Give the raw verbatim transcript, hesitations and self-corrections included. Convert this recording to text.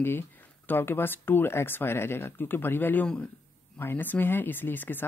तो आपके पास to x Y रह जाएगा, क्योंकि बड़ी वैल्यू माइनस में है इसलिए इसके साथ।